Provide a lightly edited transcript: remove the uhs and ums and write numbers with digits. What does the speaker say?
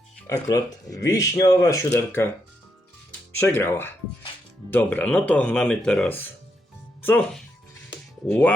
Akurat wiśniowa siódemka przegrała. Dobra, no to mamy teraz co?